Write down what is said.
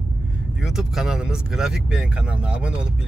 YouTube kanalımız Grafik Beyin kanalına abone olup.